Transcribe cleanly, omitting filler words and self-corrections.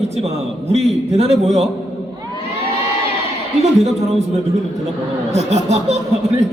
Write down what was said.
있지만 우리 대단해 보여? 이건 대답 잘하면서 왜 너희는 대답 못하고? 아니.